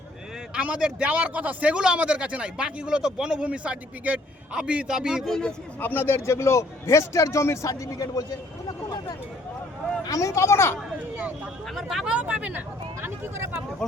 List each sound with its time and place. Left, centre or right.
0.6 s speech: centre
1.1 s speech: right; by 5.2 s centre
5.8 s a man's voice: left
10.1 s a man's voice: left
11.7 s speech: centre
12.0 s speech: right
13.0 s speech: right